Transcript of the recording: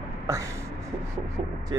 Cɛ.